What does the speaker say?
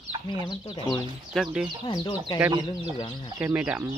แม่มันตัวใด โอ้ย จักเด้ มันโดนไก่แม่เหลืองๆ ค่ะ ไก่แม่ดำ